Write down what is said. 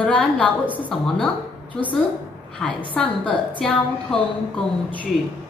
Kenderaan laut 是什么呢？就是海上的交通工具。